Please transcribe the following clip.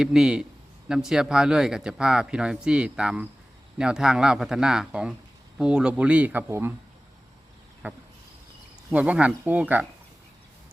ลิปนี้น้ำเชียร์พาเรื่อยก็จะพาพี่น้อง FC ตามแนวทางลาวพัฒนาของปู่ลพบุรีครับผม ครับ งวดว่างหันปู่กะ